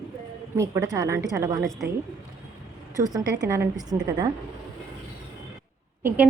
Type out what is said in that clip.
మీకు కూడా చాలా అంటే చాలా బాగా నచ్చుతాయి. చూస్తుంటేనే తినాలనిపిస్తుంది కదా. ఇంకేం.